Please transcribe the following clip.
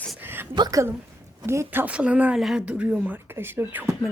Bakalım GTA falan hala duruyor mu arkadaşlar? Çok merak.